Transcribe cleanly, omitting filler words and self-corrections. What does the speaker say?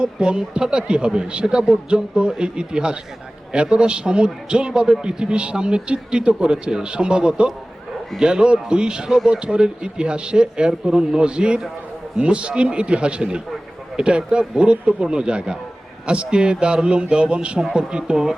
পন্থাটা কি হবে সেটা পর্যন্ত এই ইতিহাস এতটা সমুজ্জ্বলভাবে পৃথিবীর সামনে চিত্রিত করেছে। সম্ভবত গেল 200 বছরের ইতিহাসে এর কোনো নজির মুসলিম ইতিহাসে নেই। এটা একটা গুরুত্বপূর্ণ জায়গা। আজকে দারুল উলুম দেওবন্দ সম্পর্কিত।